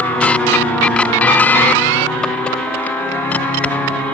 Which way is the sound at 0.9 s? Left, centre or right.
Left.